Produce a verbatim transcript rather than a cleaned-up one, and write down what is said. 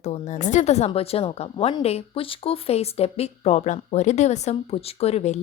തോന്നുന്നത്. നെക്സ്റ്റ് എന്താ സംഭവിച്ചത് നോക്കാം. One day Puchku faced a big problem. ഒരു ദിവസം പുച്കു ഒരു വലിയ